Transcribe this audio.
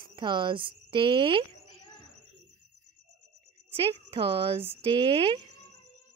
Thursday. Say Thursday.